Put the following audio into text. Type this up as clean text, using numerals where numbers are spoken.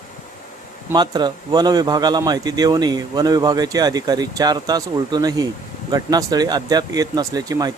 मात्र वन विभागाला माहिती देऊनही वन विभागाचे अधिकारी 4 तास उलटूनही घटनास्थळी अद्याप येत नसल्याची माहिती.